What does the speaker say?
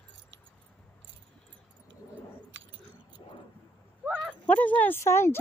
What does that say,